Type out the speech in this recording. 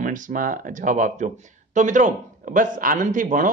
કોમેન્ટ્સમાં જવાબ આપજો. તો મિત્રો, બસ આનંદથી ભણો.